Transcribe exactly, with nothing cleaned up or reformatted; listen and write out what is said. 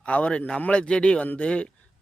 அவர் நம்மளை தேடி வந்து.